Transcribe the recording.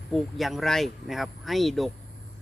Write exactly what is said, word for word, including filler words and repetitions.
ปลูกอย่างไรนะครับ ให้ดก